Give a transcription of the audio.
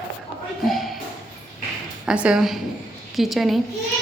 असं किचन आहे.